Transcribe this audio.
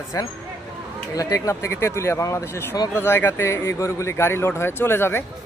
এগুলা টেকনাফ থেকে তেঁতুলিয়া, বাংলাদেশের সমগ্র জায়গাতে এই গরুগুলি গাড়ি লোড হয়ে চলে যাবে।